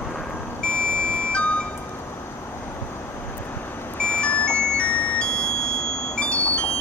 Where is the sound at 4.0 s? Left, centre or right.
Centre.